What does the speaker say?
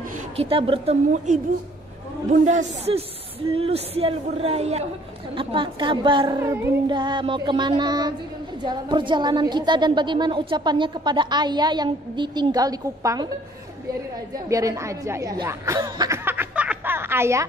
Kita bertemu Ibu Bunda Sus Lucia Leburaya. Apa kabar Bunda? Mau kemana? Perjalanan kita dan bagaimana ucapannya kepada ayah yang ditinggal di Kupang? Biarin aja. Biarin aja, iya. Ayah.